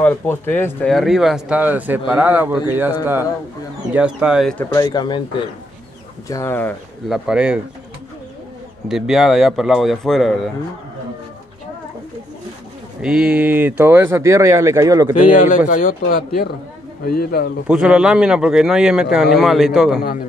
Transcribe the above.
El poste este, ahí arriba está separada porque ya está prácticamente ya la pared desviada ya por el lado de afuera, ¿verdad? Y toda esa tierra ya le cayó lo que tenía ahí, ya le cayó toda la tierra. Ahí puso la lámina porque no ahí meten animales y todo.